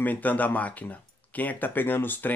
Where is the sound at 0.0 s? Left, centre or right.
Left.